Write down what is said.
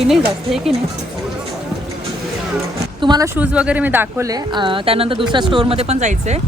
नाही जास्त आहे की नाही? तुम्हाला शूज वगैरे मी दाखवले. त्यानंतर दुसऱ्या स्टोअरमध्ये पण जायचं आहे.